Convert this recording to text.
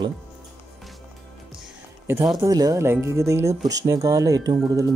യഥാർത്ഥത്തിൽ ലൈംഗികതയിൽ പുരുഷനേക്കാൾ ഏറ്റവും കൂടുതൽ